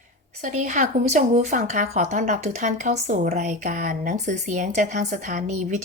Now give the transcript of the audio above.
สวัสดีค่ะคุณผู้ชมคุณผู้ฟังคะขอต้อนรับทุกท่านเข้าสู่รายการหนังสือเสียงจากทางสถานีวิท